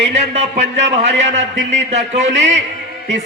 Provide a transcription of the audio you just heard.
पहिल्यांदा पंजाब, हरियाणा, दिल्ली दाखवली. ती.